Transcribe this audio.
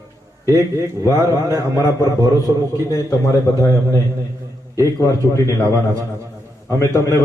એક વાર અમને અમારા પર ભરોસો મૂકીને તમારે બધાએ અમને એક વાર ચૂંટીને લાવવાના છે. અમે તમને.